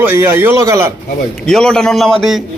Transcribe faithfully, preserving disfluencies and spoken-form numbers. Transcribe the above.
Yellow colour. হ্যাঁ ভাই। ইয়েলোটা নর না মাদি?